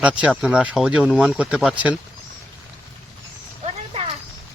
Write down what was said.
কাটাচ্ছে আপনারা সহজে অনুমান করতে পারছেন।